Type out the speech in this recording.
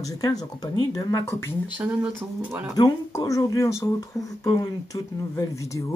G15 en compagnie de ma copine Shannon Moton, voilà. Donc aujourd'hui on se retrouve pour une toute nouvelle vidéo.